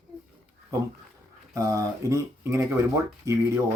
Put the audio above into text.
അപ്പം ഇനി ഇങ്ങനെയൊക്കെ വരുമ്പോൾ ഈ വീഡിയോ.